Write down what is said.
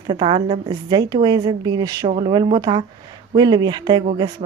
تتعلم إزاي توازن بين الشغل والمتعة واللي بيحتاجه جسمك.